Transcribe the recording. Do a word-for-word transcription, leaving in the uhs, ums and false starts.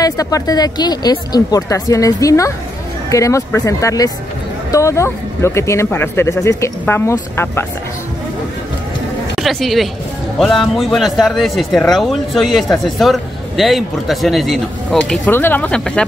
Esta parte de aquí es Importaciones Dino. Queremos presentarles todo lo que tienen para ustedes, así es que vamos a pasar. Recibe. Hola, muy buenas tardes, este Raúl, soy este asesor de Importaciones Dino. Ok, ¿por dónde vamos a empezar?